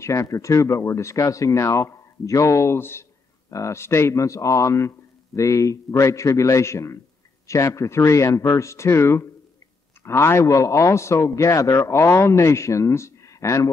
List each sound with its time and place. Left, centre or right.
0.0 s speech: left